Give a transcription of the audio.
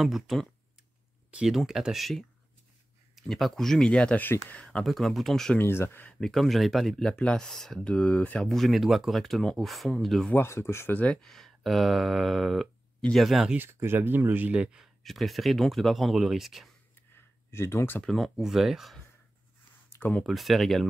Un bouton qui est donc attaché. Il n'est pas cousu, mais il est attaché, un peu comme un bouton de chemise. Mais comme je n'avais pas la place de faire bouger mes doigts correctement au fond, ni de voir ce que je faisais, il y avait un risque que j'abîme le gilet. J'ai préféré donc ne pas prendre le risque. J'ai donc simplement ouvert, comme on peut le faire également.